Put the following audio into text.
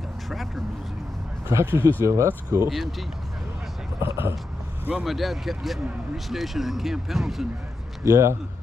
A tractor museum. Tractor museum, that's cool. Antique. Well, my dad kept getting restationed at Camp Pendleton. Yeah.